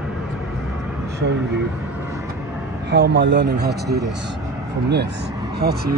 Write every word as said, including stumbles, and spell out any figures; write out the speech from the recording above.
Showing you how am I learning how to do this from this, how to use.